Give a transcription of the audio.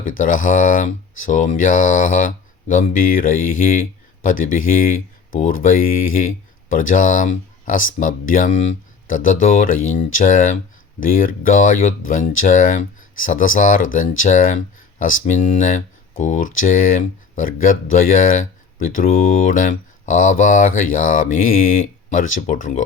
பிதரஹ சோம்யாஹ கம்பீரைஹ பதிபிஹ பூர்வைஹ பிரஜாம் அஸ்மப்யம் தததோரயிஞ்ச தீர்காயுத்வஞ்ச சதசாரதஞ்ச அஸ்மின் கூர்ச்சே வர்க்கத்வய பித்ரூன் ஆவாகயாமி. மறிச்சு போட்டுருங்கோ.